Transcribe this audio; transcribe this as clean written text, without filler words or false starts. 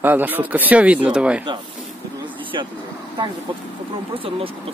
Ладно, шутка. Все видно, давай. Да, это у нас 10-й. Также попробуем просто ножку.